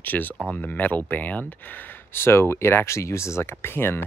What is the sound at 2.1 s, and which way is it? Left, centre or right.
Speech, left.